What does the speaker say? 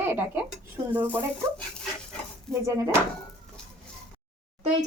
এটাকে সুন্দর করে একটু ভেজে নেবে। তো এই।